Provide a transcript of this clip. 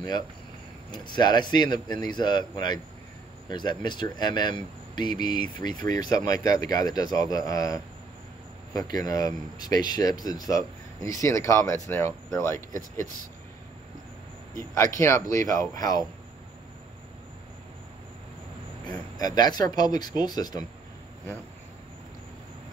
Yep. It's sad. I see in these there's that Mr. MMBB33 or something like that, the guy that does all the fucking spaceships and stuff. And you see in the comments, and they're like, it's I cannot believe how that's our public school system. Yeah.